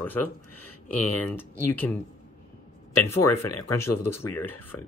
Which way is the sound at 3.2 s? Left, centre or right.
Left.